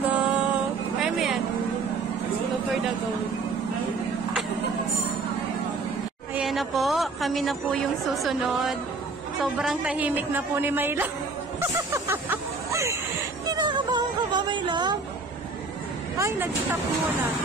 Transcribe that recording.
Go! Kaya mo yan. Go for the gold. Ayan na po. Kami na po yung susunod. Sobrang tahimik na po ni Mayla. Kinakabahan ka ba, my love? Ay, nag-stop muna.